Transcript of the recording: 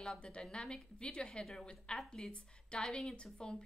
Love the dynamic video header with athletes diving into foam.